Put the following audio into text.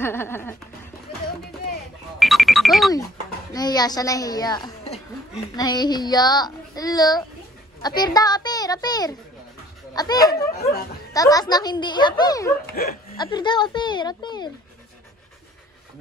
Uy! Nahiya siya, nahiya. Nahihiya. Hello. Apir daw, apir, apir. Apir. Tataas na hindi, apir. Apir daw, apir, apir.